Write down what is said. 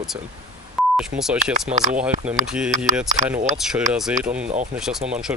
Ich muss euch jetzt mal so halten, damit ihr hier jetzt keine Ortsschilder seht und auch nicht das Nummernschild.